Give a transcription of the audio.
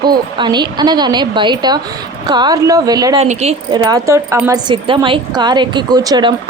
అని అనగానే బయట కార్లో వెళ్ళడానికి రాథోడ్ అమర్ సిద్ధమై కార్ ఎక్కి కూర్చోవడం.